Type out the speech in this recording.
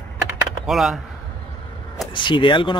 Hola. Si de algo no